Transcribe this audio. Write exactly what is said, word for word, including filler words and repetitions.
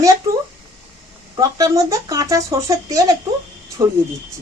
আমি একটু টকটার মধ্যে কাঁচা সর্ষের তেল একটু ছড়িয়ে দিচ্ছি।